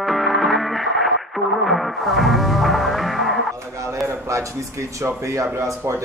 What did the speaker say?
Fala galera, Platina Skate Shop aí abriu as portas.